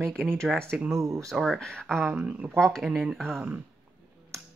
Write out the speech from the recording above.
Make any drastic moves or walk in an